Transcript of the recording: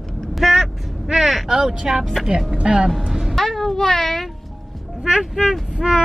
Chapstick. Oh, chapstick. By the way, this is for.